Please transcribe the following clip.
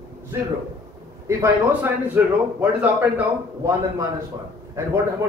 0. If I know sine is 0, what is up and down? 1 and minus 1. And what